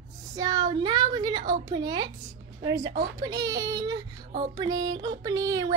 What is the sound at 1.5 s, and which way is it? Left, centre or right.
Music, centre.